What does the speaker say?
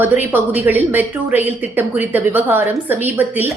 மதுரை பகுதிகளில் metro rail திட்டம் குறித்த விவகாரம் சமீபத்தில்